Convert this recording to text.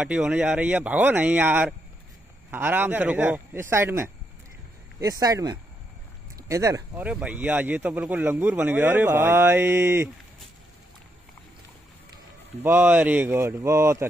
Party होने जा रही है। भागो नहीं यार, आराम से रुको। इस साइड में, इस साइड में, इधर। अरे भैया ये तो बिल्कुल लंगूर बन गया। अरे भाई वेरी गुड, बहुत अच्छा।